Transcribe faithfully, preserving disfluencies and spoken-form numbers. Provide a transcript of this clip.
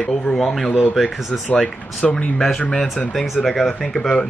Overwhelming a little bit because it's like so many measurements and things that I gotta think about.